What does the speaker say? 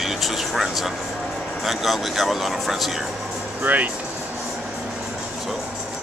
You choose friends, and thank God we have a lot of friends here. Great. So.